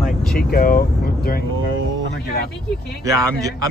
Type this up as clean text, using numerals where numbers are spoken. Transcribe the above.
Like Chico during the. I'm gonna get out. I think you can. Yeah, I'm.